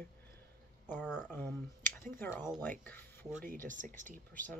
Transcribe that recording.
are, I think they're all like 40 to 60%